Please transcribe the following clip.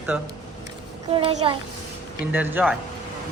Kinder Joy. Kinder Joy.